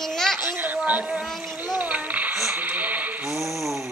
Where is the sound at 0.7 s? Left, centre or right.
Right.